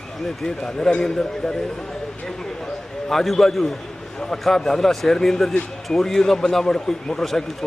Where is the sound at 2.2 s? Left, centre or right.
Centre.